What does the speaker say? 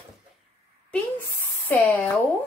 Pincel.